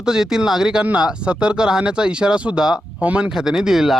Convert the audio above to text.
येथील नागरिकांना सतर्क राहण्याचा इशारा सुद्धा हवामान खात्याने दिलेला आहे.